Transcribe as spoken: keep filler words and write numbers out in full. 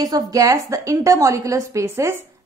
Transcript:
Case of gas, the intermolecular space is